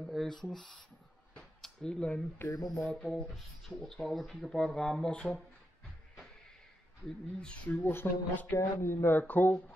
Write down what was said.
Asus, et eller andet gamer motherboard, 32 GB RAM og så en i7 og sådan noget, også gerne en K.